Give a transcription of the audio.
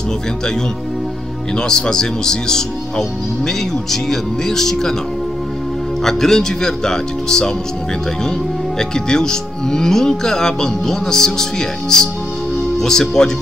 91. E nós fazemos isso ao meio-dia neste canal. A grande verdade dos Salmos 91 é que Deus nunca abandona seus fiéis. Você pode